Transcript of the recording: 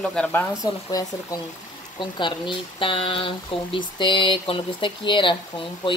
Los garbanzos los puede hacer con carnita, con un bistec, con lo que usted quiera, con un pollito.